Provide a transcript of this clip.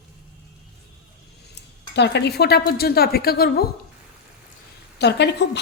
তরকারি ফোটা পর্যন্ত অপেক্ষা করব। তরকারি খুব